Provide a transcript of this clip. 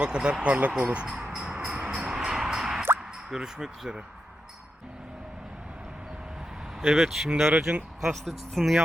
Kadar parlak olur. Görüşmek üzere. Evet, şimdi aracın pastasını.